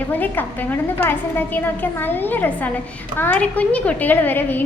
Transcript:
അതേപോലെ കപ്പയും കൊണ്ടൊന്ന് പായസം ഉണ്ടാക്കി നോക്കിയാൽ നല്ല രസമാണ്. ആര് കുഞ്ഞു കുട്ടികൾ വരെ.